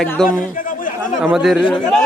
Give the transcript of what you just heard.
একদম আমাদের।